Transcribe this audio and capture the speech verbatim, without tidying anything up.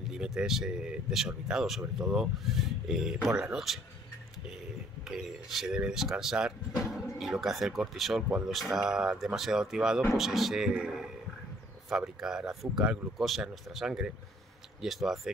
Límites eh, desorbitados, sobre todo eh, por la noche, eh, que se debe descansar, y lo que hace el cortisol cuando está demasiado activado pues es eh, fabricar azúcar, glucosa en nuestra sangre, y esto hace.